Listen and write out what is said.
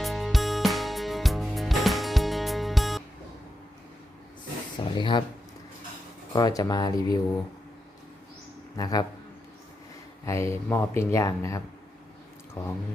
สวัสดีครับ ก็จะมารีวิว นะครับ ไอหม้อปิ้งย่างนะครับ ของ